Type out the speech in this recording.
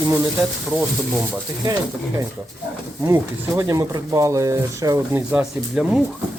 Імунітет просто бомба. Тихенько, тихенько. Мухи. Сьогодні ми придбали ще один засіб для мух.